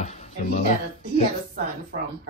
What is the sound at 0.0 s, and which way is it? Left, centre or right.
Music, left.